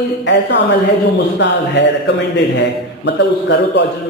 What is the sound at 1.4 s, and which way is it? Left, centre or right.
A man's voice, left.